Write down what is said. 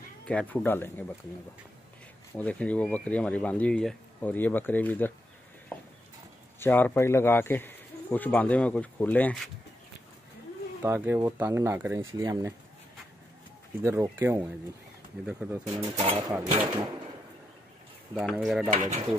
Cat food डालेंगे बकरियों को। वो देखें जी, वो बकरी हमारी बांधी हुई है और ये बकरे भी इधर चारपाई लगा के कुछ बांधे हुए, कुछ खुले हैं, ताकि वो तंग ना करें, इसलिए हमने इधर रोके हुए हैं जी। ये देखो दोस्तों, उन्होंने चारा खा लिया अपना, दाने वगैरह डाले थे तो।